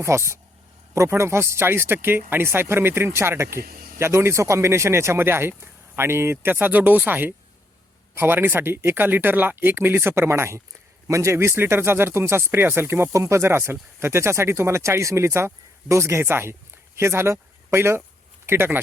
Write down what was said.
Profenofos 40% आणि सायफरमेथ्रिन 4% या दोन्हीचं combination याच्यामध्ये आहे. आणि त्याचा जो डोस आहे फवारणीसाठी 1 लिटरला 1 मिलीचं प्रमाण आहे. म्हणजे 20 लिटरचा जर तुमचा स्प्रे असेल किंवा पंप जर असेल तर त्याच्यासाठी तुम्हाला 40 मिलीचा डोस घ्यायचा आहे. हे झालं पहिलं कीटकनाशक.